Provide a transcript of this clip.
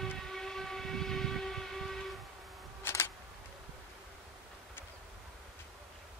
(no speech)